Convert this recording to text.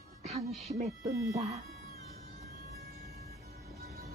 강심에 뜬다.